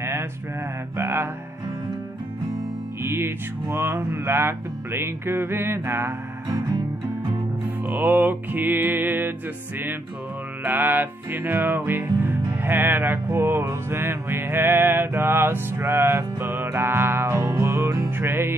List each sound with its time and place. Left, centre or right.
0.0 s a sound: right
0.9 s music: right
3.0 s music: right
7.9 s music: right
10.6 s music: right